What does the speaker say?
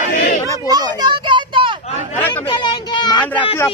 તમે બોલો. नहीं दोगे तो અરે તમે માન રાખ્યું.